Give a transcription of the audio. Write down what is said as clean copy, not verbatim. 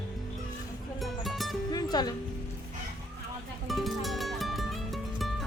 চলো।